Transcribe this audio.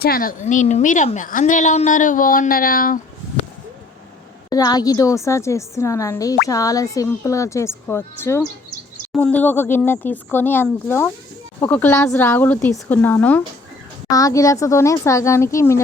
Channel. నేను మీ రమ్య. అందరూ ఎలా ఉన్నారు? బాగున్నారా? రాగి దోశ చేస్తున్నానండి. చాలా సింపుల్గా చేసుకోవచ్చు. ముందుగా ఒక గిన్నె తీసుకొని అందులో ఒక గ్లాస్ రాగులు తీసుకున్నాను. ఆ గిలాసుతోనే సగానికి.